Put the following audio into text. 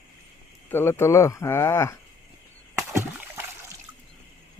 তোলো তোলো, হ্যাঁ।